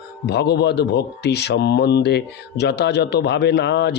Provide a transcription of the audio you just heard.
ভগবত ভক্তি সম্বন্ধে যথাযথভাবে না।